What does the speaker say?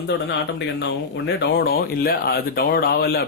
வந்த உடனே ஆட்டோமேட்டிக் என்ன ஆகும், ஒண்ணு டவுன்லோட் ஆகும், இல்ல அது டவுன்லோட் ஆகல.